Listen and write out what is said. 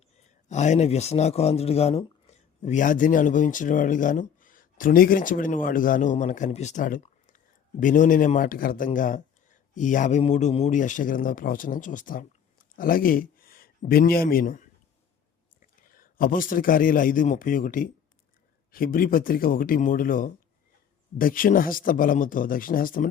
ఆయన వ్యసనాకాంతుడుగాను, వ్యాధిని అనుభవించిన వాడుగాను, తృణీకరించబడిన వాడుగాను మనకు కనిపిస్తాడు. బెనోని అనే మాటకు అర్థంగా ఈ 53:3 యెషయా గ్రంథ ప్రవచనం చూస్తాం. అలాగే బెన్యామీను అపొస్తలుల కార్యాలు 5:31, హెబ్రీ పత్రిక 1:3లో దక్షిణ హస్త బలముతో, దక్షిణ హస్తం.